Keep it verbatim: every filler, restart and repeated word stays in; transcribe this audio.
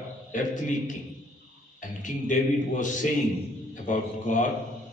Earthly king. And King David was saying about God.